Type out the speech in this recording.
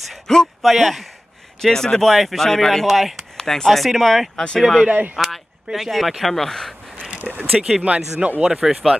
But yeah, cheers to the boy for showing me around Hawaii. Thanks. I'll see you tomorrow. I'll see you tomorrow. Day. All right. Thank you. My camera. Keep in mind, this is not waterproof, but.